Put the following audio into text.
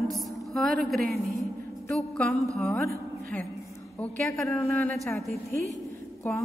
Her granny to comb her hair. वो क्या करना चाहती थी? कॉम।